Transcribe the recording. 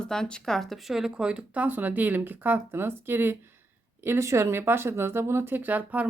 Çıkartıp şöyle koyduktan sonra diyelim ki kalktınız, geri eliş örmeye başladığınızda bunu tekrar parmağınızdan